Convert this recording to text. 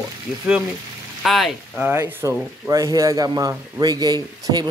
You feel me? Alright, so right here I got my reggae table.